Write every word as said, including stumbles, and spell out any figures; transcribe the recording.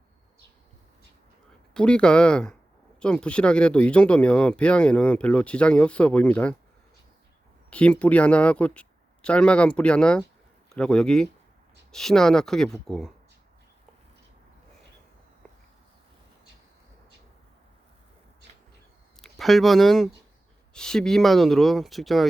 뿌리가 좀 부실하긴 해도 이 정도면 배양에는 별로 지장이 없어 보입니다. 긴 뿌리 하나 하고 짤막한 뿌리 하나, 그리고 여기 신화 하나 크게 붙고. 팔 번은 십이만 원으로 측정하겠습니다.